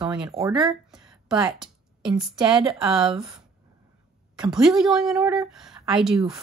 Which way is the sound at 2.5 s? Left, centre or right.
Centre.